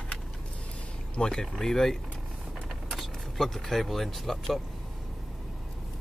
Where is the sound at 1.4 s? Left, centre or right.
Centre.